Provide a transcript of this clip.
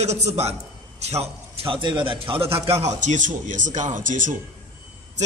这个指板调这个的，调的它刚好接触，也是刚好接触。这。